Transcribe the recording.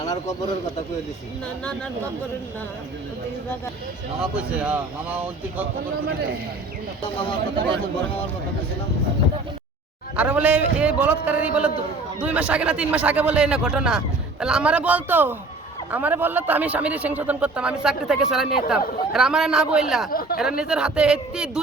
নানার কবরের কথা কয়ে দিছি। মামা কইছে, হ্যাঁ মামা অন্তি কবর মামার কথা বলছে, বড় মামার কথা কইছিলাম। আর বলে এই বলৎকারেরই বলে 2 মাস আগে না 3 মাস আগে বলে এই না ঘটনা। তাহলে আমারে বলতো, আমারে বললে তো আমি স্বামীর সংশোধন করতাম, আমি চাকরি থেকে সরাই নিয়ে যেতাম। আর আমারে না বললা এরা নিজের হাতে এতি।